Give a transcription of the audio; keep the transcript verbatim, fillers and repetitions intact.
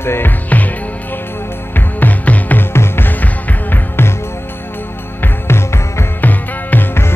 Stage.